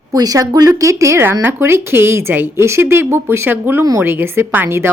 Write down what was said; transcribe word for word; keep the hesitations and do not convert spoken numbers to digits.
পুঁইশাকগুলো কেটে রান্না করে খেয়েই যাই। এসে দেখবো পুঁইশাকগুলো মরে গেছে, পানি দেওয়া।